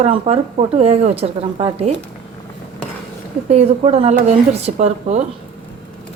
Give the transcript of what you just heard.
பருப்பு போட்டு வேக வச்சுருக்கிறேன் பாட்டி. இப்போ இது கூட நல்லா வெந்துருச்சு பருப்பு.